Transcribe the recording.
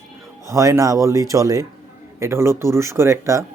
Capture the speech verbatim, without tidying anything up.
হয় না বললেই চলে। এটা হলো তুরস্কের একটা।